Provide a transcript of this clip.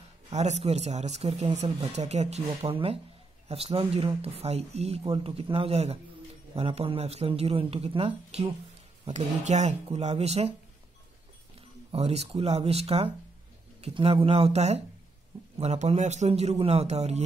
Are square से are square cancel, बचा क्या क्यू अपॉन में एप्सिलॉन जीरो। तो phi E equal to कितना हो जाएगा, 1 अपॉन में epsilon zero into कितना क्यू, मतलब ये क्या है, कुल आवेश है, और इस कुल आवेश का कितना गुना होता है, 1 अपॉन में एप्सिलॉन जीरो गुना होता है, और ये।